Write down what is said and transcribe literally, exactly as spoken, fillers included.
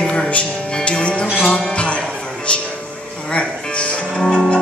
Version. We're doing the Rockpile version. All right.